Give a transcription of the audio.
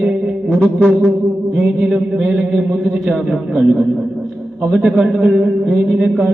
ഉടുപ്പ് വീഞ്ഞിലും മേലങ്കി മുന്തിരിച്ചാറിലും കഴുകും. അവന്റെ കണ്ണുകൾ വീഞ്ഞിനേക്കാൾ